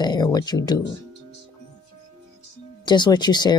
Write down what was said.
Or what you do. Just what you say.